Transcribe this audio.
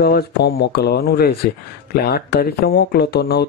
જ ફોર્મ મોકલવાનું રહેશે. એટલે 8 તારીખે મોકલો તો 9.